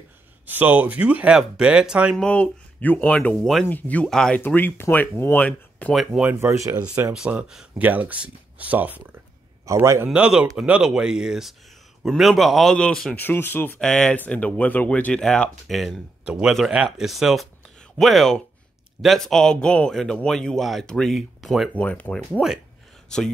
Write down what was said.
So if you have bedtime mode, you're on the One UI 3.1.1 version of the Samsung Galaxy software. All right, another way is, remember all those intrusive ads in the weather widget app and the weather app itself? Well, that's all gone in the One UI 3.1.1. So you